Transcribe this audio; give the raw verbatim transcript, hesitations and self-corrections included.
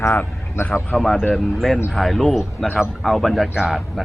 ชาตินะครับ เข้ามาเดินเล่นถ่ายรูปนะครับ เอาบรรยากาศนะ